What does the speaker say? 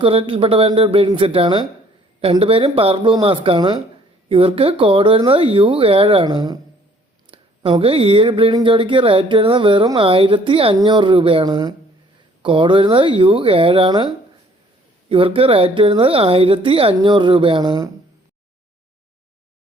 റേറ്റിൽപ്പെട്ട വേണ്ട ഒരു ബ്രീഡിംഗ് സെറ്റാണ്. രണ്ടുപേരും പാർ ബ്ലൂ മാസ്ക് ആണ്. ഇവർക്ക് കോഡ് വരുന്നത് U7 ആണ്. നമുക്ക് ഈ ഒരു ബ്രീഡിംഗ് ജോഡിക്ക് റേറ്റ് വരുന്നത് വെറും 1500 രൂപയാണ്. കോഡ് വരുന്നത് U7 ആണ്. ഇവർക്ക് റേറ്റ് വരുന്നത് 1500 രൂപയാണ്.